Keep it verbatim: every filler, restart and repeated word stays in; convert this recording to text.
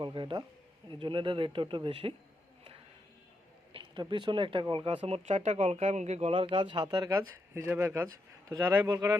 কলকা এটা, এই জন্য এটা রেটটা একটু বেশি। এটা পিছনে একটা কলকা আছে, মোট চারটা কলকা এবং কি গলার কাজ, হাতের কাজ, হিজাবের কাজ। তো যারাই বোরকাটা।